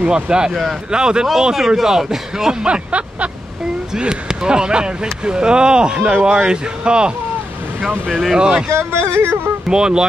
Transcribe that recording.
Like that. Yeah. That was an awesome result. God. Oh my. Jeez. Oh man, thank you. Oh, no worries. Oh. I can't believe it. I can't believe it. More.